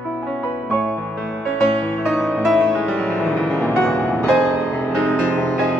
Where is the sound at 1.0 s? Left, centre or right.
Centre.